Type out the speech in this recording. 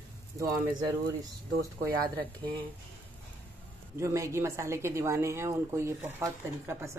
दुआ में ज़रूर इस दोस्त को याद रखें। जो मैगी मसाले के दीवाने हैं उनको ये बहुत तरीका पसंद।